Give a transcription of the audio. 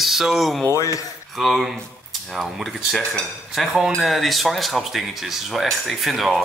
Zo mooi. Gewoon, ja, hoe moet ik het zeggen? Het zijn gewoon die zwangerschapsdingetjes. Het is wel echt, ik vind het wel.